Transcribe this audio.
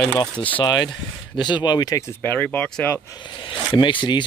It off to the side. This is why we take this battery box out. It makes it easier.